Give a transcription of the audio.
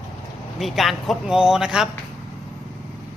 มีการคดงอนะครับ